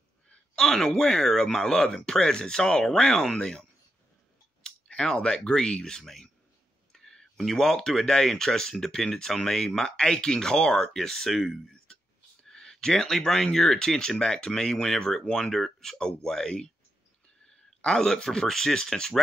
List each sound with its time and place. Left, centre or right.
0.6 s speech: centre
4.9 s speech: left
6.9 s a sound: centre
7.5 s speech: centre
11.6 s a sound: centre
12.4 s speech: centre